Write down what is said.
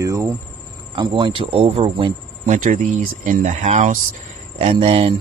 I'm going to overwinter these in the house, and then